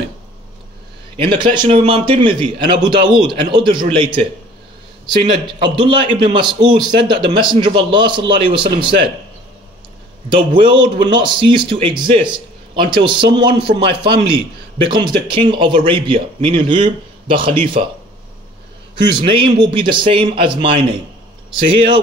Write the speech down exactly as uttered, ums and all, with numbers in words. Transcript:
In the collection of Imam Tirmidhi and Abu Dawood and others relate it, saying that Abdullah ibn Mas'ud said that the Messenger of Allah sallallahu alaihi wasallam said, the world will not cease to exist until someone from my family becomes the king of Arabia, meaning whom? The Khalifa, whose name will be the same as my name. So here